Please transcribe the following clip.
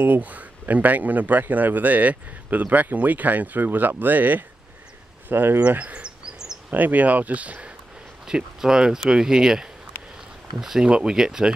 Embankment of Bracken over there, but the Bracken we came through was up there. So maybe I'll just tiptoe through here and see what we get to.